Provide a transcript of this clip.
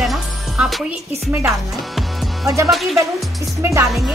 है ना, आपको ये इसमें डालना है और जब आप ये बैलून इसमें डालेंगे।